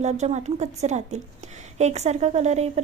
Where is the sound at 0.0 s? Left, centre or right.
Right.